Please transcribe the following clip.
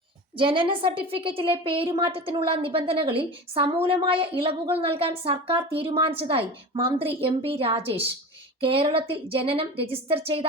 ജനന സർട്ടിഫിക്കറ്റിലെ പേരുമാറ്റത്തിനുള്ള നിബന്ധനകളിൽ സമൂലമായ ഇളവുകൾ നൽകാൻ സർക്കാർ തീരുമാനിച്ചതായി മന്ത്രി എം.ബി. രാജേഷ്. കേരളത്തിൽ ജനനം രജിസ്റ്റർ ചെയ്ത